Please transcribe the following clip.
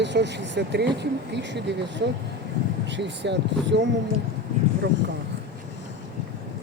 1963-1967 роках.